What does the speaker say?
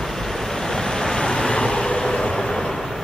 (no speech)